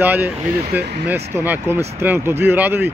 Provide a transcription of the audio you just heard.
Dalje vidite mesto na kome se trenutno odvijaju radovi.